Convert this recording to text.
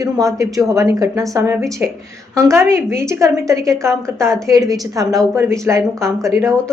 મોત નીપજ્યું હોવાની ઘટના સામે આવી છે. હંગામી વીજ કર્મી તરીકે કામ કરતા આધેડ વીજ થાંભલા ઉપર વીજ લાઇનનું કામ કરી રહ્યો હતો.